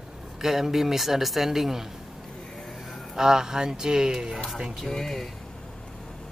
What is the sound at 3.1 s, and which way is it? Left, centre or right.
Speech, right.